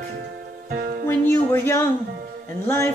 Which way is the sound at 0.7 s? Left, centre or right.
Right.